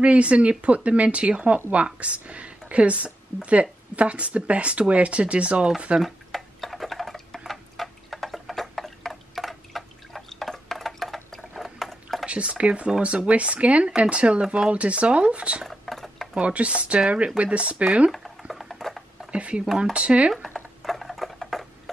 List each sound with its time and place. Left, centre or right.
0.0 s speech: right
6.0 s tick-tock: centre
10.7 s a sound: centre
12.3 s speech: right
15.6 s scissors: centre
16.3 s speech: right
18.1 s a sound: centre
19.3 s speech: right
20.8 s patter: centre